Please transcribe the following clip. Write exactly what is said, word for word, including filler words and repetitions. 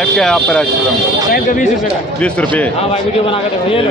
क्या है आप प्राइस? टाइप का बीस रुपये का। बीस रुपये। हाँ भाई, वीडियो बना के देखो ये।